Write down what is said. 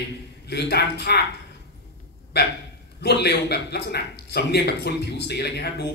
หรือการพากย์ แบบรวดเร็วแบบลักษณะสำเนียงแบบคนผิวสีอะไรเงี้ยครับดู